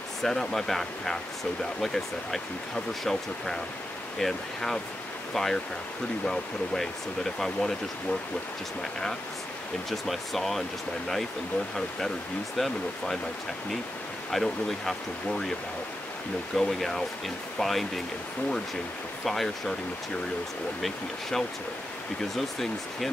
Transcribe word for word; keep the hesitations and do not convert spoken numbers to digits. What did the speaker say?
Set up my backpack so that, like I said, I can cover sheltercraft and have firecraft pretty well put away, so that if I want to just work with just my axe and just my saw and just my knife and learn how to better use them and refine my technique, I don't really have to worry about, you know, going out and finding and foraging for fire starting materials or making a shelter, because those things can